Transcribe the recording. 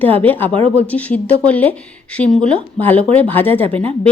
হবে। আবারও বলছি, সিদ্ধ করলে শিমগুলো ভালো করে ভাজা যাবে না।